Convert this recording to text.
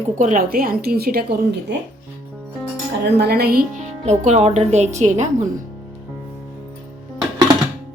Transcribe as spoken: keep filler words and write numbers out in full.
Cooker लावते आणि तीन शिट्या करून घेते, कारण मला नाही लवकर ऑर्डर द्यायची आहे ना म्हणून.